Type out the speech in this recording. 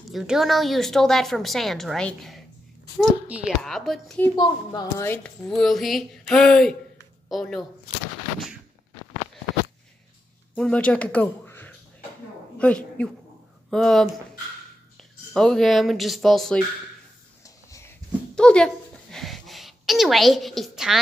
You do know you stole that from Sans, right? Well, yeah, but he won't mind, will he? Hey! Oh, no. Where'd my jacket go? Hey, you. Okay, I'm gonna just fall asleep. Told ya. Anyway, it's time.